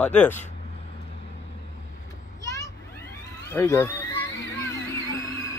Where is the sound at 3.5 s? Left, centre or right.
Centre.